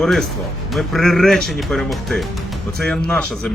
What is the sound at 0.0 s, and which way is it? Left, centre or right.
Speech, centre.